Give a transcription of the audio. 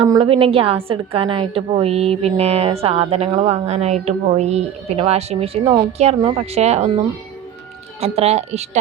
നമ്മൾ പിന്നെ ഗ്യാസ് എടുക്കാനായിട്ട് പോയി, പിന്നെ സാധനങ്ങൾ വാങ്ങാനായിട്ട് പോയി, പിന്നെ വാഷിംഗ് മെഷീൻ നോക്കിയായിരുന്നു, പക്ഷേ ഒന്നും അത്ര.